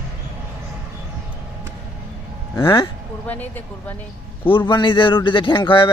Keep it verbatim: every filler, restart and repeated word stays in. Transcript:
হ্যাঁ, কুরবানি দে, কুরবানি। কুরবানি দে রুটিতে ঠ্যাং খাওয়াবে।